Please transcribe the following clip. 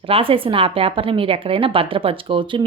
రాసేసిన ఆ పేపర్ని మీరు ఎక్కడైనా భద్రపరచుకోవచ్చు.